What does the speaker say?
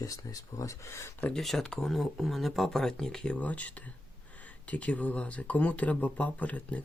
Чесно, испугалась. Так, дівчатка, воно у мене папоротник є, бачите? Тільки вилазить. Кому треба папоротник?